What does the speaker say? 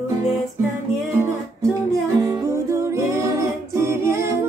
Esta niena tuya,